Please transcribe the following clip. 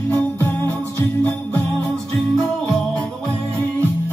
Jingle bells, jingle all the way.